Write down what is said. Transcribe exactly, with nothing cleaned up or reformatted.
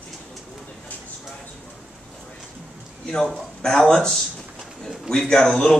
Particular word that kind of describes him or, or You know, balance. We've got a little.